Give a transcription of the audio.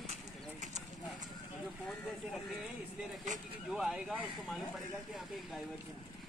जो फोन जैसे रखे हैं इसलिए रखे हैं क्योंकि जो आएगा उसको मालूम पड़ेगा कि यहाँ पे एक डाइवर्जन है।